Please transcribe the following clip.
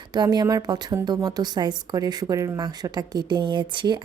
তো আমি আমার পছন্দ মতো সাইজ করে শুকরের মাংসটা কেটে নিয়েছি।